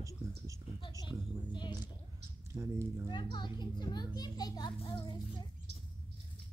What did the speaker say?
Krishna Krishna Krishna, Hare Hare, Hare Ram, Hare Ram, Ram Ram, Hare Hare.